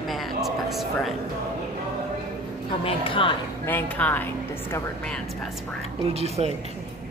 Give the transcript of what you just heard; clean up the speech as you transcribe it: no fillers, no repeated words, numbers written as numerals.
Man's best friend. Oh, mankind. Mankind discovered man's best friend. What did you think?